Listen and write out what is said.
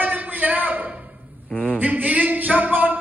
That we have them. He didn't jump on.